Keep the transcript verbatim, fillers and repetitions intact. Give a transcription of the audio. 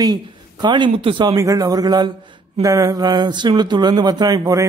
காளிமுத்து சுவாமிகள் அவர்களால் இந்த ஸ்ரீவில்லிபுத்தூர்லேருந்து மத்திராய் போகிறேன்.